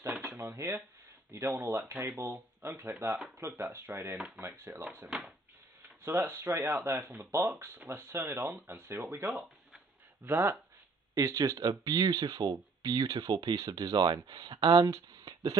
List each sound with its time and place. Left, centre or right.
0.2 s speech: right
5.0 s speech: centre
5.8 s speech: right
11.1 s speech: right